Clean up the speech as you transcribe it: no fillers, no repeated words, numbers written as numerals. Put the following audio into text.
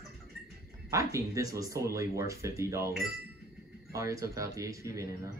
I think this was totally worth $50. Mario took out the HP banana.